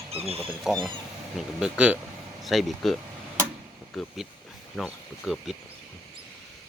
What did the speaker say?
ตัวนี้ก็เป็นกล่อง นี่ก็เบเกอร์ใส่เบเกอร์ เบเกอร์ปิดพี่น้องเบเกอร์ปิด